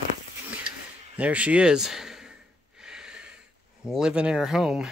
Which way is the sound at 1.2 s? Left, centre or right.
Centre.